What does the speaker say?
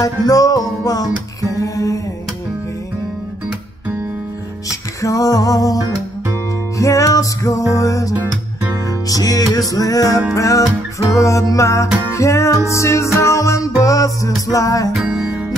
Like no one can. She calling, yes, goes. She is slipping through my hands. She's on bust life.